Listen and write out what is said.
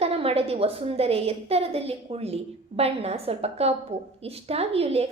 ಮಡದಿ ವಸುಂಧರೆ ಎತ್ತರದಲ್ಲಿ ಕುಳ್ಳಿ, ಬಣ್ಣ ಸ್ವಲ್ಪ ಕಪ್ಪು. ಇಷ್ಟಾಗಿಯೂ.